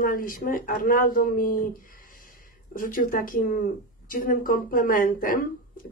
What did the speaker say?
Arnaldo mi rzucił takim dziwnym komplementem.